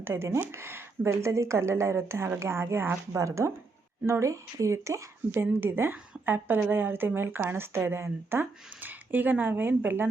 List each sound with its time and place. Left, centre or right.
0.0 s speech: right
3.1 s speech: right
5.4 s a woman's voice: right
8.8 s a woman's voice: right